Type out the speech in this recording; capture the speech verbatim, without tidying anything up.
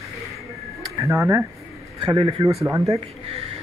هنا تخلي الفلوس اللي عندك.